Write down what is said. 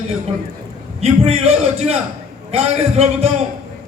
చేసుకోండి. ఇప్పుడు ఈ రోజు వచ్చిన కాంగ్రెస్ ప్రభుత్వం.